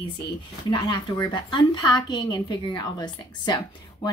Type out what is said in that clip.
Easy. You're not gonna have to worry about unpacking and figuring out all those things. So